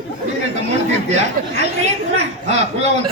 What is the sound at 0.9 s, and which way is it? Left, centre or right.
A man's voice, right.